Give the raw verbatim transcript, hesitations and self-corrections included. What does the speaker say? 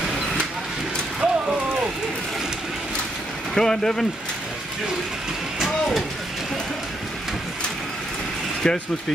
Oh! Come on, Devin. Oh! You guys must be.